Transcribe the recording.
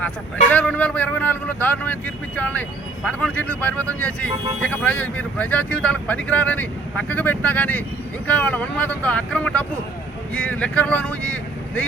అసలు ప్రజలే 2024లో దారుణమైన తీర్పిచ్చే వాళ్ళని 11 సీట్లకు పరిమితం చేసి ఇక మీరు ప్రజా జీవితాలకు పనికిరారని పక్కకు పెట్టినా కానీ ఇంకా వాళ్ళ ఉన్మాదంతో అక్రమ డబ్బు ఈ లిక్కర్లోను ఈ నెయ్యి.